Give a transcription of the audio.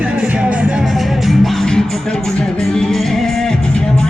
உள்ள வெளியே.